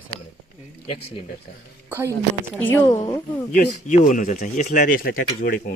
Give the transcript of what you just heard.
एक सिलिन्डरका। खै यो नोजल चाहिँ यसलाई र यसलाई ट्याक्कै जोडेको।